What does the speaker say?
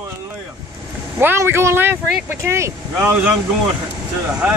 Going left. Why are we going left, Rick? We can't. Because I'm going to the house.